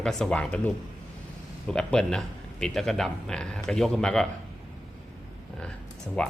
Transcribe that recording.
ก็สว่างเป็นรูปแอปเปิลนะ ปิดแล้วก็ดำก็ยกขึ้นมาก็ สว่าง